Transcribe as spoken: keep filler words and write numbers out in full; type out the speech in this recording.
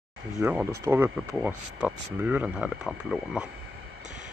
Ja, då står vi uppe på stadsmuren här i Pamplona.